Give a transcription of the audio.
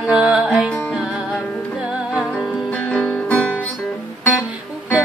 Ay tabulan.